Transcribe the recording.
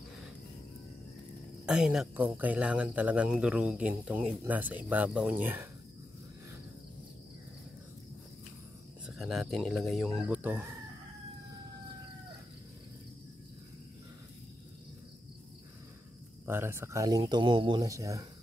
Ay nako, kailangan talagang durugin tong nasa ibabaw niya. Saka natin ilagay yung buto. Para sakaling tumubo na siya.